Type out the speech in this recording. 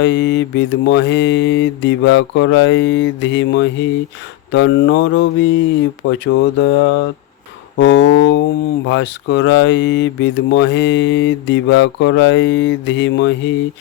বিদ্মহে দিবাকরায় ধীমহি তন্নো রবি প্রচোদয়াৎ। ওম ভাস্করায় বিদ্মহে দিবাকরায় ধীমহি।